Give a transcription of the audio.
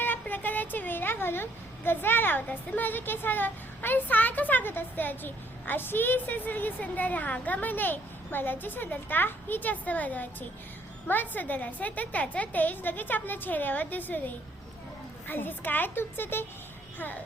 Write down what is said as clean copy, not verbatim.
प्रकाराचे वेळा घालून गजरा लावत असते माझ्या केसांवर आणि सारखं सांगत असते आजी, अशी ससर्गी सुंदर राहा ग म्हणे, मनाची सुंदरता ही जास्त महत्वाची. मन सुंदर असेल तर त्याचं तेज लगेच आपल्या चेहऱ्यावर दिसून येईल. हल्लीच काय तुमचं ते.